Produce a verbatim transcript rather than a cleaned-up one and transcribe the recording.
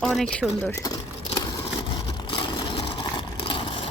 অনেক সুন্দর।